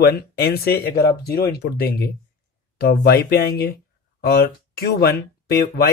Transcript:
N से अगर आप 0 इनपुट देंगे तो आप Y पे आएंगे और Q1 पे Y।